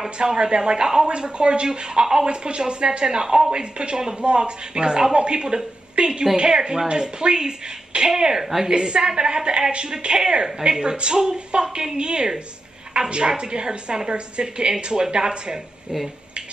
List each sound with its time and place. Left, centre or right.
0.2 s a woman's voice: right
8.4 s a woman's voice: centre
8.6 s a woman's voice: right